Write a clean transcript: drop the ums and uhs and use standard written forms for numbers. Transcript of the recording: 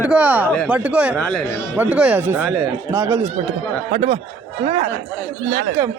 పట్టుకో పట్టుకో పట్టుకో, నాకు చూసి పట్టుకో పట్టుకో లెక్క.